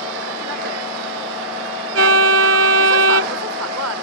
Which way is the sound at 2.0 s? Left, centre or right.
Right.